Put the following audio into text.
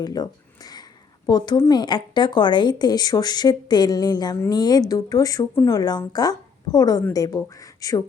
প্রথমে একটা কড়াইতে সর্ষের তেল নিলাম, নিয়ে দুটো শুকনো লঙ্কা ফোড়ন দেব।